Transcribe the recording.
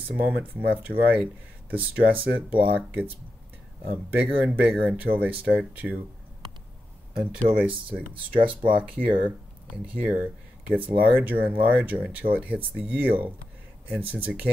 The moment from left to right, the stress block gets bigger and bigger until they stress block here and here gets larger and larger until it hits the yield. And since it can't